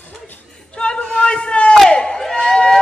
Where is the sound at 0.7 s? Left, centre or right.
Left.